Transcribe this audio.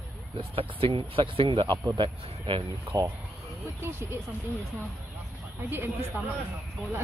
That's flexing the upper back and core. Good thing she ate something just now. I did empty stomach. Bola.